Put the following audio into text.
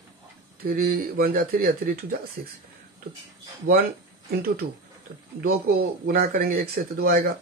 3 1 जा 3 या 3 2 जा 6, तो 1 इंटू 2, तो 2 को गुना करेंगे 1 से तो 2 आएगा।